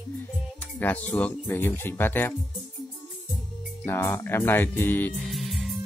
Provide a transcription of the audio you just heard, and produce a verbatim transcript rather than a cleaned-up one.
Gạt xuống để hiệu chỉnh bass tép. Đó, em này thì.